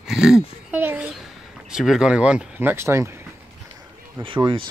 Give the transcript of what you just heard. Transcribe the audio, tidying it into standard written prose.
Hello. So we're going to go on next time. I'll show you.